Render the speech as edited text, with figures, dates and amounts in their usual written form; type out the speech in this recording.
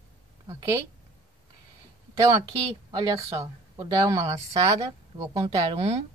Ok? Então aqui, olha só, vou dar uma laçada, vou contar 1,